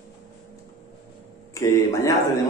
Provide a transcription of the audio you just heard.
Que mañana tenemos.